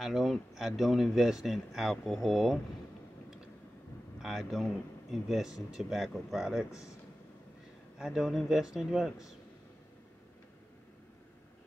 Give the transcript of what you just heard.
I don't invest in alcohol. I don't invest in tobacco products. I don't invest in drugs.